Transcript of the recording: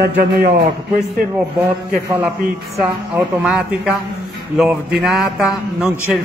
Viaggio a New York, questo è il robot che fa la pizza automatica, l'ho ordinata, non c'è il